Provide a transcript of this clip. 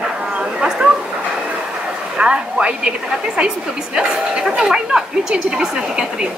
Lepas tu, buat idea, kita kata saya suka bisnes. Dia kata, "Why not we change the business to catering?"